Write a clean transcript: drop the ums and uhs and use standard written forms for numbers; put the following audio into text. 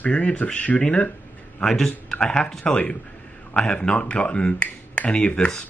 Experience of shooting it, I have to tell you, I have not gotten any of this.